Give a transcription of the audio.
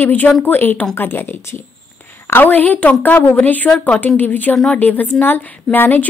ଡିଭିଜନକୁ ଏହି ଟଙ୍କା ଦିଆଯାଇଛି। ଆଉ ଏହି ଟଙ୍କା ଭୁବନେଶ୍ୱର କଟିଂ ଡିଭିଜନର ଡିଭିଜନାଲ ମ୍ୟାନେଜର।